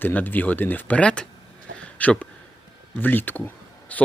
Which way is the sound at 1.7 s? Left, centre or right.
Centre.